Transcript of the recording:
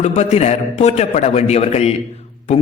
குடும்பத்தினர் போற்றப்பட வேண்டியவர்கள்.